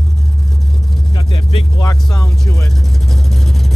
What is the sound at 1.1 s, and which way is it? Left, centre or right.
Vehicle, centre.